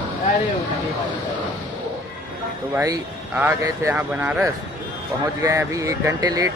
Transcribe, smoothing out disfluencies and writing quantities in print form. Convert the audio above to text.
अरे नहीं भाई। तो भाई आ गए थे यहाँ बनारस, पहुँच गए अभी 1 घंटे लेट।